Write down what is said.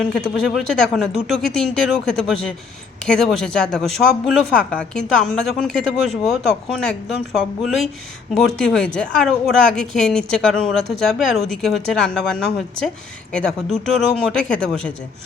খেতে বসে পড়েছে। দেখো না, দুটো কি তিনটে রো খেতে বসেছে। আর দেখো সবগুলো ফাঁকা, কিন্তু আমরা যখন খেতে বসবো তখন একদম সবগুলোই ভর্তি হয়ে যায়। আর ওরা আগে খেয়ে নিচ্ছে, কারণ ওরা তো যাবে। আর ওদিকে হচ্ছে রান্না বান্না হচ্ছে। এ দেখো দুটো রো মোটে খেতে বসেছে।